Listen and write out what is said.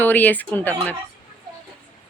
Store చేసుకుంటాం మేము.